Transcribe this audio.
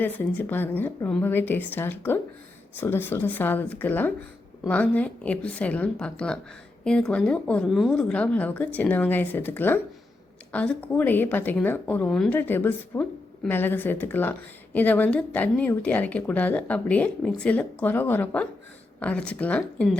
செஞ்சு பாருங்கள், ரொம்பவே டேஸ்ட்டாக இருக்கும். சுட சுட சாதத்துக்கெல்லாம். வாங்க எப்படி செய்யலாம்னு பார்க்கலாம். இதுக்கு வந்து ஒரு 100 கிராம் அளவுக்கு சின்ன வெங்காயம் சேர்த்துக்கலாம். அது கூடயே பார்த்திங்கன்னா ஒரு 1.5 டேபிள் ஸ்பூன் மிளகு சேர்த்துக்கலாம். இதை வந்து தண்ணி ஊற்றி அரைக்கக்கூடாது, அப்படியே மிக்சியில் கொர கொரப்பாக அரைச்சிக்கலாம். இந்த